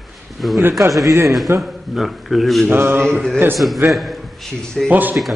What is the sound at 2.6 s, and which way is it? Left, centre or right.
Mantra, right.